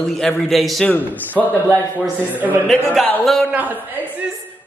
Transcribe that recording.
Really everyday shoes. Fuck the Black Forces. If a nigga got Lil Nas X's,